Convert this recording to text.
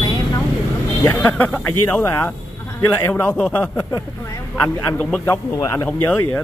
Mẹ em nấu nhiều lắm. Dạ, anh chỉ nấu thôi hả? Chứ là em không nấu luôn hả? Anh cũng mất gốc luôn rồi, anh không nhớ gì hết.